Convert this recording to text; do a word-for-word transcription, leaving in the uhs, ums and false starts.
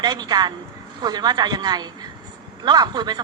ได้มีการคุยกันว่าจะยังไง ระหว่างคุยไปสัก